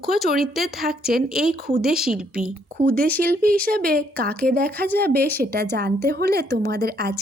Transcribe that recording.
মুখ্য চরিত্রে থাকছেন এই ক্ষুদে শিল্পী। ক্ষুদে শিল্পী হিসাবে কাকে দেখা যাবে সেটা জানতে হলে তোমাদের আজ।